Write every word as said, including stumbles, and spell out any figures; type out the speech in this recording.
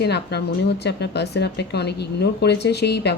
আপনার মনে হচ্ছে আপনার পার্সন আপনাকে অনেক ইগনোর করেছে, সেই।